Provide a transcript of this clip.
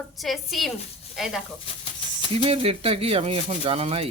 হচ্ছে সিম, এই দেখো। সিমের রেটটা কি আমি এখন জানা নাই।